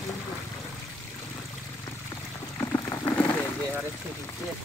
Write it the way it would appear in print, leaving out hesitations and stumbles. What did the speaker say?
যে হারে ছিটিচ্ছে।